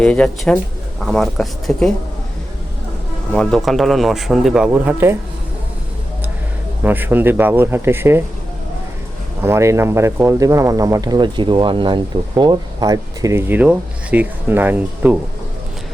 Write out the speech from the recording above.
পেয়ে যাচ্ছেন আমার কাছ থেকে। আমার দোকানটা হলো নরসিংদী বাবুরহাটে। নরসিংদী বাবুরহাটে এসে আমার এই নাম্বারে কল দেবেন। আমার নাম্বারটা হলো 01924530692।